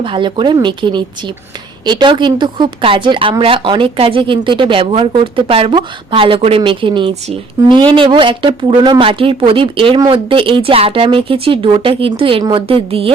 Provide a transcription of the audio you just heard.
ভালো করে মেখে নিচ্ছি। এটাও কিন্তু খুব কাজের, আমরা অনেক কাজে কিন্তু এটা ব্যবহার করতে পারবো। ভালো করে মেখে নিয়েছি। নিয়ে নেব একটা পুরনো মাটির প্রদীপ, এর মধ্যে এই যে আটা মেখেছি ডোটা কিন্তু এর মধ্যে দিয়ে।